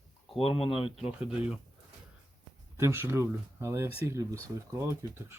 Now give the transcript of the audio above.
Корму навіть трохи даю. Тим, що люблю. Але я всіх люблю своїх кроликів, так що.